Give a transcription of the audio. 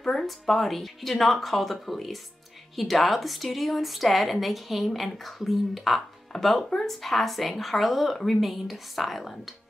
Burns' body, he did not call the police. He dialed the studio instead, and they came and cleaned up. About Burns' passing, Harlow remained silent.